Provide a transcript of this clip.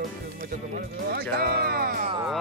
もうちょっと。来た。